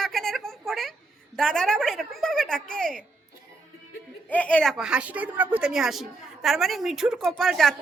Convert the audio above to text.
ডাকেন এরকম করে, দাদারা আবার এরকম ভাবে ডাকে। এ দেখো হাসিটাই তোমরা বুঝতে নিয়ে হাসি, তার মানে মিঠুর কপাল।